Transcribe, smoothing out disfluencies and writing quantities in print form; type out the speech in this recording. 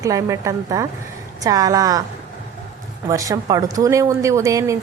Climate అంతా చాలా వర్షం పడుతూనే ఉంది ఉదయం నుంచి.